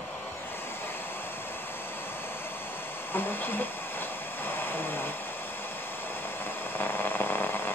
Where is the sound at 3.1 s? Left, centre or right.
Left.